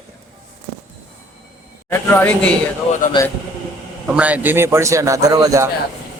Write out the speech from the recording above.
Metro આવી ગઈ છે, જોવો તમે. હમણાં ધીમી પડશે ના દરવાજા.